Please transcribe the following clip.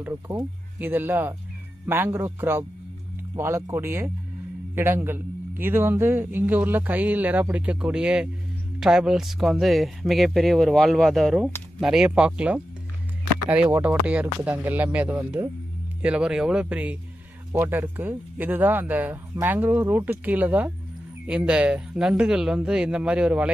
இருக்கும். இதெல்லாம் mangrove graph வாழக்கூடிய இடங்கள். இது வந்து இங்கே உள்ள கையில் எறா பிடிக்கக்கூடிய ட்ரைபல்ஸ்க்கு வந்து மிகப்பெரிய ஒரு வாழ்வாதாரம். நிறைய பார்க்கலாம், நிறைய ஓட்டை ஓட்டையாக இருக்குது அங்கே எல்லாமே. அது வந்து இதில் வரும் எவ்வளோ பெரிய ஓட்டை இருக்குது. இதுதான் அந்த மேங்க்ரோவ் ரூட்டு கீழே தான் இந்த நண்டுகள் வந்து இந்த மாதிரி ஒரு வலை.